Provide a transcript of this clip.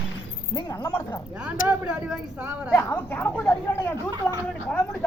நீங்க நல்ல மனசுக்காரன். ஏன்டா இப்படி அடி வாங்கி சாவற? டேய், அவன் கேன கொஞ்சம் அடிக்கிறான்டா, என் தூத்து வாங்குறேன், கொலை.